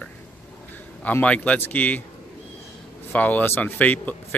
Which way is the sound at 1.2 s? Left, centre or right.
Centre.